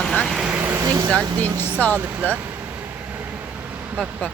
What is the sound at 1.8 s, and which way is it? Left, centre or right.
Speech, left.